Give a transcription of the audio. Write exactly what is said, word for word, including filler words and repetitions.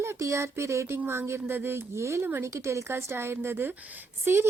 TRP rating வாங்கியிருந்தது. ஏழு மணிக்கு telecast ஆயிருந்தது. Serial.